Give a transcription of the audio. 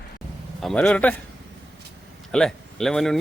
അമ്മമാര് വരട്ടെ അല്ലേ? അല്ലേ മോനുണ്ണി?